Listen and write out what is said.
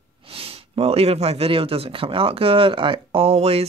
Well, even if my video doesn't come out good, I always